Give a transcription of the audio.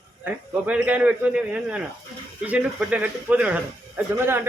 అరే కొబ్బరికాయలు పెట్టుకుంది ఏందన్నా తీసిండు, పొట్లం కట్టి పోతున్నాడు అతను. అది దొంగతనం అంటే.